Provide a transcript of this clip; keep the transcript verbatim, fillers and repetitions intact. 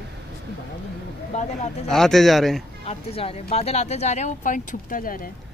बादल आते जा आते जा रहे हैं, आते जा रहे हैं, बादल आते जा रहे हैं, वो पॉइंट छुपता जा रहा है।